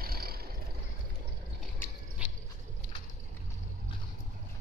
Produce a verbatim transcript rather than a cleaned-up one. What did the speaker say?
(no speech)